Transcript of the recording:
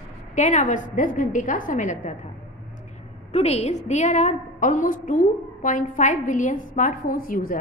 10 hours, 10 घंटे का समय लगता था। Today's there are almost 2.5 billion smartphones user.